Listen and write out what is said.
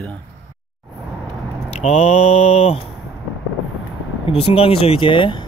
무슨 강이죠 이게?